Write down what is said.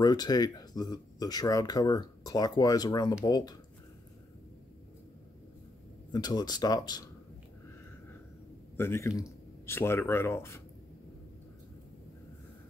Rotate the shroud cover clockwise around the bolt until it stops. Then you can slide it right off.